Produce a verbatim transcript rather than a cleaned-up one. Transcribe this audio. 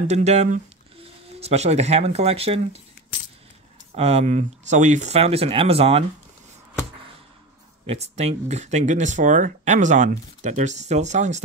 Them, especially the Hammond collection. Um, so we found this on Amazon. It's thank thank goodness for Amazon that they're still selling stuff.